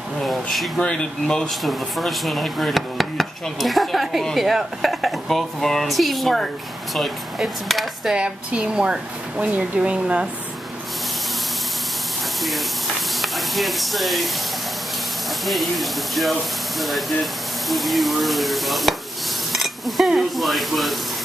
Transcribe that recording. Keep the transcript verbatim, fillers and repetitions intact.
Yeah, she grated most of the first one. I grated a huge chunk of the second one. Yeah. For both of our arms. Teamwork. It's like it's best to have teamwork when you're doing this. I can't, I can't say, I can't use the joke that I did with you earlier about what it feels like, but.